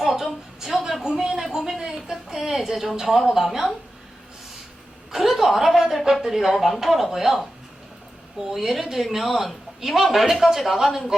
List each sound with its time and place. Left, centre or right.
0.0 s a sound: centre
2.0 s a woman's voice: centre
5.1 s a woman's voice: centre